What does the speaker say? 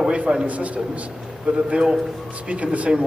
Wayfinding systems, but that they all speak in the same